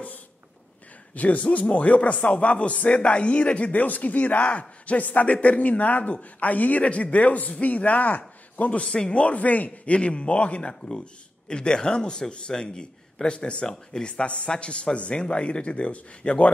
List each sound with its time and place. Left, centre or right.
1.1 s a man's voice: left
3.7 s a man's voice: left
8.8 s speech: centre
9.1 s a man's voice: left
9.9 s a man's voice: left
14.2 s a man's voice: left